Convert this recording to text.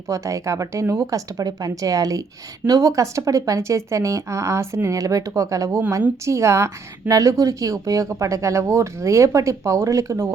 పోతాయి. కాబట్టి నువ్వు కష్టపడి పనిచేయాలి. నువ్వు కష్టపడి పనిచేస్తేనే ఆ ఆశని నిలబెట్టుకోగలవు, మంచిగా నలుగురికి ఉపయోగపడగలవు, రేపటి పౌరులకు నువ్వు.